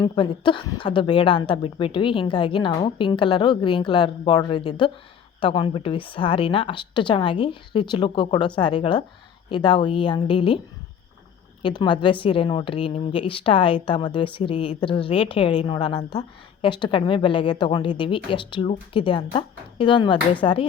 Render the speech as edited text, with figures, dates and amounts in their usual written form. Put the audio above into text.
Pink ಬಂದಿತ್ತು, ಅದು ಬೇಡ ಅಂತ ಬಿಟ್ಬಿಟ್ವಿ. ಹೀಗಾಗಿ ನಾವು pink colour, green colour border ಇದ್ದಿದ್ದು ತೊಗೊಂಡ್ಬಿಟ್ವಿ ಸ್ಯಾರಿನ. ಅಷ್ಟು ಚೆನ್ನಾಗಿ ರಿಚ್ ಲುಕ್ಕು ಕೊಡೋ ಸ್ಯಾರಿಗಳು ಇದಾವೆ ಈ ಅಂಗಡೀಲಿ. ಇದು ಮದುವೆ ಸೀರೆ ನೋಡ್ರಿ, ನಿಮಗೆ ಇಷ್ಟ ಆಯಿತಾ ಮದುವೆ ಸೀರೆ? ಇದ್ರ ರೇಟ್ ಹೇಳಿ ನೋಡೋಣ ಅಂತ. ಎಷ್ಟು ಕಡಿಮೆ ಬೆಲೆಗೆ ತೊಗೊಂಡಿದ್ದೀವಿ, ಎಷ್ಟು ಲುಕ್ ಇದೆ ಅಂತ. ಇದೊಂದು ಮದುವೆ ಸ್ಯಾರಿ.